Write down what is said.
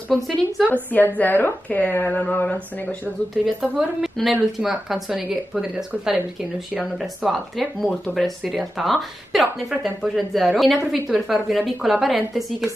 Sponsorizzo, ossia Zero, che è la nuova canzone che è uscita su tutte le piattaforme. Non è l'ultima canzone che potrete ascoltare perché ne usciranno presto altre, molto presto in realtà, però nel frattempo c'è Zero. E ne approfitto per farvi una piccola parentesi che